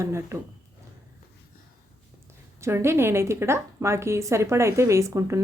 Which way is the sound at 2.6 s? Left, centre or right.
Right.